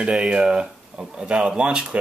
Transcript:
A valid launch